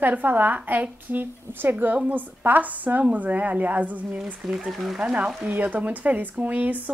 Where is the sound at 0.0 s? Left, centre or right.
Right.